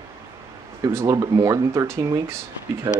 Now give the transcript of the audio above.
It was a little bit more than 13 weeks because